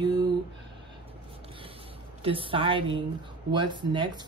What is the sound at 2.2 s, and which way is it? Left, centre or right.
Speech, centre.